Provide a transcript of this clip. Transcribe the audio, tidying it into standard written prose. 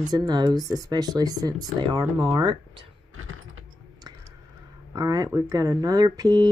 In those, especially since they are marked. All right, we've got another piece.